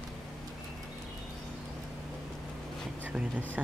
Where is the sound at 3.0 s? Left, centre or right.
Centre.